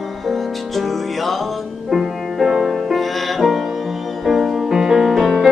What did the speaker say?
Too young at all.